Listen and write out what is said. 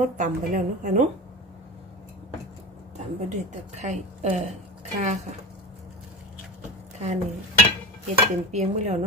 ตำไปแล้วเนาะค่ะเนาะ ตำไปด้วยตะไคร้ ข่าค่ะ ข่านี่เฮ็ดเป็นเปียงไว้แล้วเนาะ